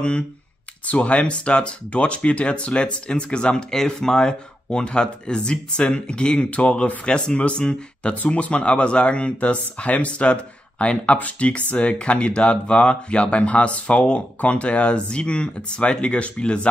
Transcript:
Zu Halmstad. Dort spielte er zuletzt insgesamt 11 Mal und hat 17 Gegentore fressen müssen. Dazu muss man aber sagen, dass Halmstad ein Abstiegskandidat war. Ja, beim HSV konnte er 7 Zweitligaspiele sammeln.